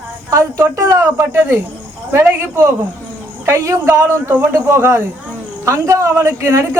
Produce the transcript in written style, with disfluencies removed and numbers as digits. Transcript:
அது தொட்டதாகப்பட்டது விலகி போகும். கையும் காலும் துவண்டு போகாது. அங்கம் அவனுக்கு நடுக்க.